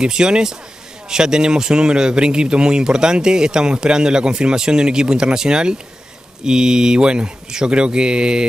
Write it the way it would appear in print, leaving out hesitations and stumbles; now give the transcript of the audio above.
Inscripciones. Ya tenemos un número de preinscriptos muy importante, estamos esperando la confirmación de un equipo internacional y bueno, yo creo que